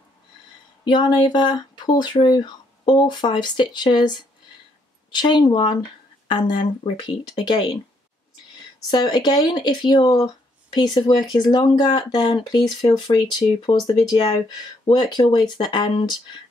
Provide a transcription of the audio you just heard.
Yarn over, pull through all 5 stitches, chain 1, and then repeat again. So again, if your piece of work is longer, then please feel free to pause the video, work your way to the end.